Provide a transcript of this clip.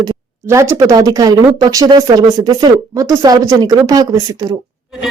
ರಾಜ್ಯ ಪದಾಧಿಕಾರಿಗಳು, ಪಕ್ಷದ ಸರ್ವ ಸದಸ್ಯರು ಮತ್ತು ಸಾರ್ವಜನಿಕರು ಭಾಗವಹಿಸಿದ್ದರು.